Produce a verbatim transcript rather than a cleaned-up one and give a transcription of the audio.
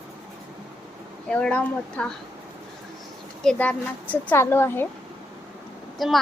एवढा मोठा केदारनाथचं चालू आहे. ते.